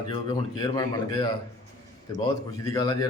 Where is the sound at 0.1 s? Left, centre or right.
Centre.